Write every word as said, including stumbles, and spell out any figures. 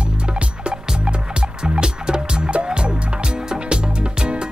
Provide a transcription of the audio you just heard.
(no speech)